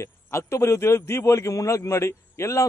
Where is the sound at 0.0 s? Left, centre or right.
Left.